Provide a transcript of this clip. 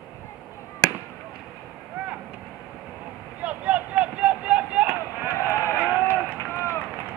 뛰어, 뛰어, 뛰어, 뛰어, 뛰어, 뛰어!